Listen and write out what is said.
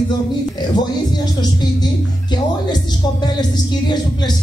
Δομή, βοήθεια στο σπίτι και όλες τις κοπέλες, τις κυρίες που πλαισιώνουν.